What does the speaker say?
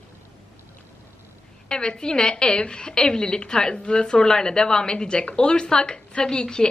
Evet, yine ev, evlilik tarzı sorularla devam edecek olursak tabii ki.